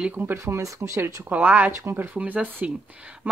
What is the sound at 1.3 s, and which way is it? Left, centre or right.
Speech, right.